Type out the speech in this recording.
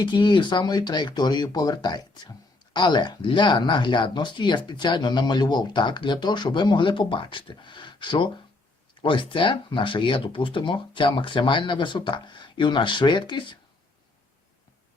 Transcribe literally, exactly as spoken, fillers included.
Тією самою траєкторією повертається. Але для наглядності я спеціально намалював так, для того, щоб ви могли побачити, що ось це наша є, допустимо, ця максимальна висота. І у нас швидкість.